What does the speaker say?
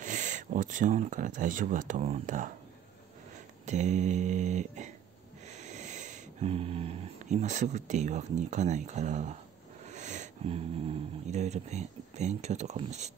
お強まるから大丈夫だと思うんだ。で、今すぐっていうわけにいかないから、いろいろ勉強とかもし